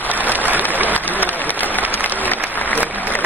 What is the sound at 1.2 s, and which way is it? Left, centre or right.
Applause, left.